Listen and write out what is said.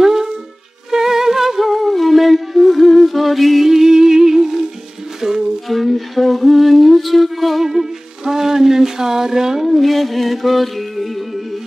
로맨스 거리 소근소근 주고받는 사랑의 거리.